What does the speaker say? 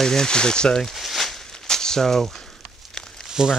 8 inches, they say. So we're going to